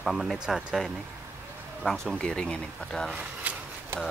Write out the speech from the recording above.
Menit saja ini langsung giring ini, padahal.